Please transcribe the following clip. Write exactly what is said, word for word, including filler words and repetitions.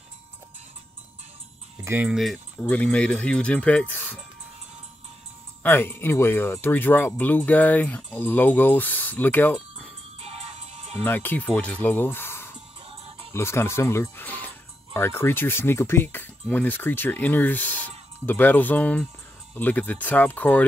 A game that really made a huge impact. All right, anyway, uh, three drop blue guy, Logos Lookout. Not Keyforge's Logos. Looks kind of similar. All right, creature, sneak a peek. When this creature enters the battle zone, look at the top card.